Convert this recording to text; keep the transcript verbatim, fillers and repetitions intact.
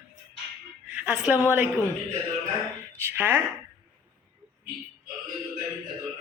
আসসালামু আলাইকুম। হ্যাঁ।